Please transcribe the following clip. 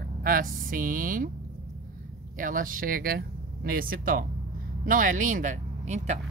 Assim, ela chega nesse tom. Não é linda? Então.